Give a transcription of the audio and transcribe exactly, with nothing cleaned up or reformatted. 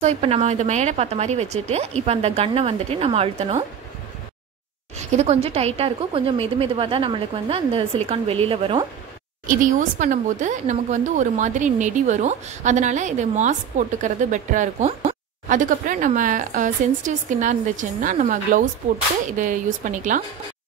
So இப்போ நம்ம இதை மேலே பார்த்த மாதிரி வச்சுட்டு இப்போ அந்த கன்னை வந்துட்டு நம்ம அழுத்தணும். இது கொஞ்சம் டைட்டாக இருக்கும், கொஞ்சம் மெது மெதுவாக தான் நம்மளுக்கு வந்து அந்த சிலிக்கான் வெளியில் வரும். இது யூஸ் பண்ணும்போது நமக்கு வந்து ஒரு மாதிரி நெடி வரும். அதனால் இது மாஸ்க் போட்டுக்கிறது பெட்டராக இருக்கும். அதுக்கப்புறம் நம்ம சென்சிட்டிவ் ஸ்கின்னாக இருந்துச்சுன்னா நம்ம க்ளவுஸ் போட்டு இதை யூஸ் பண்ணிக்கலாம்.